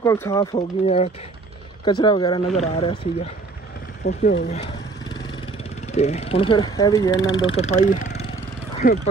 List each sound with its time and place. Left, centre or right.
0.0 s speech: centre
4.0 s speech: left
5.9 s speech: centre